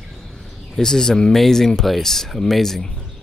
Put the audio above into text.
This is amazing place, amazing.